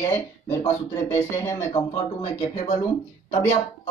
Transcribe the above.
है, मेरे पास उतने पैसे हैं, मैं कंफर्ट हूँ, मैं कैपेबल हूँ, तभी आप।